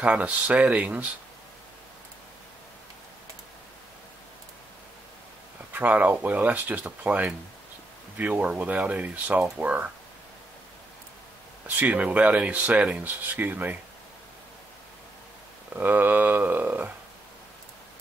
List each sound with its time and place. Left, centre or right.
0.0 s speech: centre
5.7 s speech: right
11.6 s speech: centre
15.7 s speech: right